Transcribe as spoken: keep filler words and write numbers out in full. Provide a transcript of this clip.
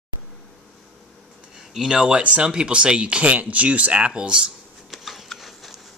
You know what? Some people say you can't juice apples.